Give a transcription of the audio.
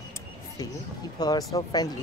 See, people are so friendly.